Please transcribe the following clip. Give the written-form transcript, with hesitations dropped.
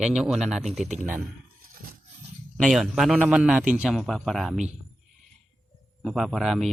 Yan yung una nating titignan. Ngayon, paano naman natin siya mapaparami? Mapaparami.